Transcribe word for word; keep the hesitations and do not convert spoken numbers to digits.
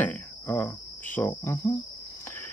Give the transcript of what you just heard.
Uh, so, mm-hmm.